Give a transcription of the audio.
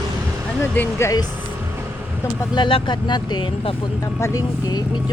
Ano din guys, itong paglalakad natin papuntang palengke, medyo